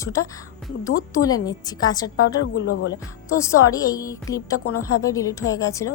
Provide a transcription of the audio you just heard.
কিছুটা দুধ তুলে নিচ্ছি, কাস্টার্ড পাউডার গুলবো বলে। তো সরি, এই ক্লিপটা কোনোভাবে ডিলিট হয়ে গেছিলো।